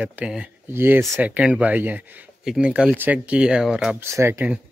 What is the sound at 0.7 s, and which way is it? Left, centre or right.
Speech, right.